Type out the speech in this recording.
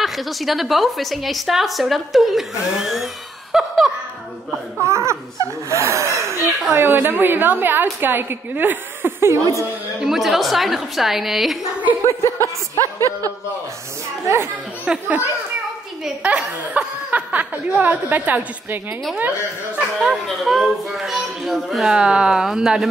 Is als hij dan naar boven is en jij staat zo, dan toen. Oh jongen, daar moet je wel mee uitkijken. Je moet er wel zuinig op zijn, hé. Je moet er wel zuinig. Nooit meer op die wip. Nu houdt het bij touwtjes springen, jongen. Nou, de